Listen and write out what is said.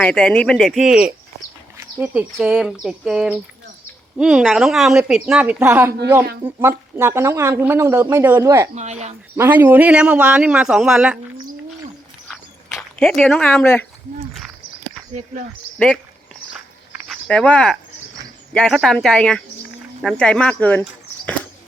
แต่อันนี้เป็นเด็กที่ติดเกม ติดเกม หนักกับน้องอาร์มเลยปิดหน้าปิดตาโยมมาหนักกับน้องอาร์มคือไม่ต้องเดินไม่เดินด้วย มายัง มาอยู่นี่แล้วเมื่อวานนี่มา2 วันแล้วเคสเดียวน้องอาร์มเลย เด็กเลย เด็ก แต่ว่ายายเขาตามใจไงตามใจมากเกิน